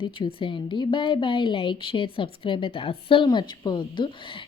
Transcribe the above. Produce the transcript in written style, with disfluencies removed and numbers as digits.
చూసేయండి. Bye bye. Like, share, subscribe అయితే అస్సలు మర్చిపోవద్దు.